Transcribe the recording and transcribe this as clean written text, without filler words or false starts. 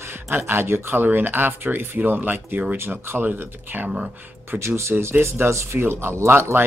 and add your color in after if you don't like the original color that the camera produces. This does feel a lot lighter.